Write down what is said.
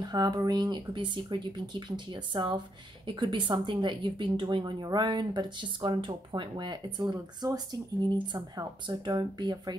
Harboring. It could be a secret you've been keeping to yourself. It could be something that you've been doing on your own, but it's just gotten to a point where it's a little exhausting and you need some help. So don't be afraid.